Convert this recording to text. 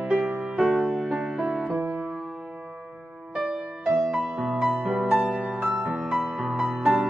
(no speech)